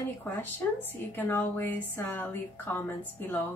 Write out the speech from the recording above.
Any questions, you can always leave comments below.